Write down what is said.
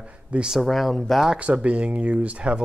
The surround backs are being used heavily.